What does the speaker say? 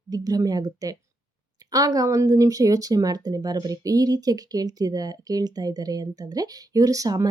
ದಿಗ್ಭ್ರಮೆ ಆಗುತ್ತೆ. ಆಗ ಒಂದು ನಿಮಿಷ ಯೋಚನೆ ಮಾಡ್ತಾನೆ ಬಾರ್ಬರಿಕ್, ಈ ರೀತಿಯಾಗಿ ಕೇಳ್ತಾ ಇದ್ದಾರೆ ಅಂತಂದರೆ ಇವರು ಸಾಮಾನ್ಯ.